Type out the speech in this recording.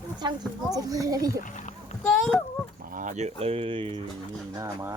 ช่างขิงกูจะมาอยู่ มาเยอะเลย นี่หน้าม้า